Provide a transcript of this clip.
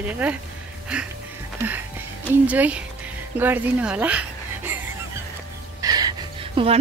हेरेर इन्जोय गरिदिनु होला।